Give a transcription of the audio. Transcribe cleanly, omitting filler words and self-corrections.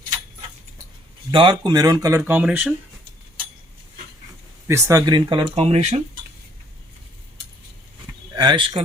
Dark maroon colour combination, pista green colour combination, ash colour.